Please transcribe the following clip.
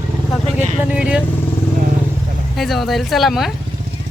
काकूल घेतलं ना व्हिडिओ. नाही जमत आहे. चला मग.